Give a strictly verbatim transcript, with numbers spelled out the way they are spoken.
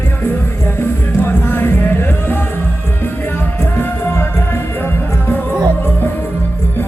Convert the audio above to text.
ยังคือเพียงพอไทยแค่เด้อ อยากเธอก็ใจกับเขา